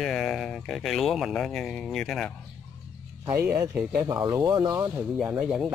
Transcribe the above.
Cái cây lúa mình nó như thế nào? Thấy thì cái màu lúa nó thì bây giờ nó vẫn.